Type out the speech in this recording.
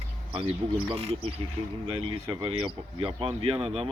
Hani bugün ben bir kuş uçurdum da 50 sefer yapan diyen adama.